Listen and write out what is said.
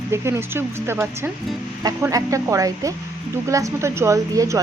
দেখে নিশ্চয়ই বুঝতে পারছেন। এখন একটা কড়াইতে 2 গ্লাস মতো জল দিয়ে।